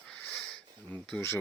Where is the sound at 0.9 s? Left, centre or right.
Centre.